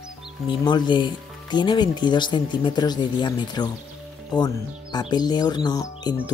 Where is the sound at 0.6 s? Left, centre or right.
Centre.